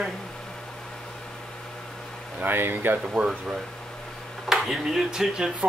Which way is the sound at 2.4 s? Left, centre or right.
Right.